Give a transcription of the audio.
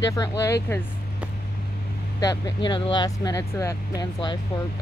Different way, because that, you know, the last minutes of that man's life were